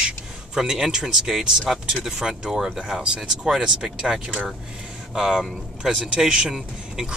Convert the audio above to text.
From the entrance gates up to the front door of the house. And it's quite a spectacular presentation.